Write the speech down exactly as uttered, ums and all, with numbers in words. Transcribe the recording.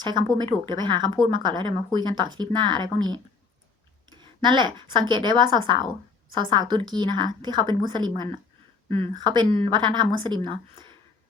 ใช้คำพูดไม่ถูก เดี๋ยวไปหาคำพูดมาก่อนแล้วเดี๋ยวมาคุยกันต่อคลิปหน้าอะไรพวกนี้ นั่นแหละ สังเกตได้ว่าสาวๆ สาวๆตุรกีนะคะ ที่เขาเป็นมุสลิมกัน อืมเขาเป็นวัฒนธรรมมุสลิมเนาะ